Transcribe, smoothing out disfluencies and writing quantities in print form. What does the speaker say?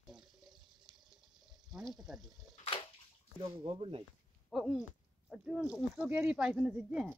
पानी पता दे। लोग गोबर नहीं। ओ, ऊंचो गेरी पाइप ने सीधे हैं।